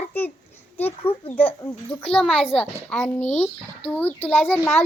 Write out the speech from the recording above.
ते ते खूप दुखलं माझं आणि तुला जर नाव.